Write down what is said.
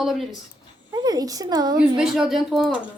Alabiliriz. Bence de ikisini de alalım ya. 105 Radiant puanı vardı.